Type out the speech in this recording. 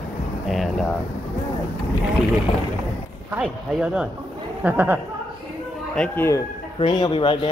And see you. Hi, how y'all doing? Thank you. Karini will be right down.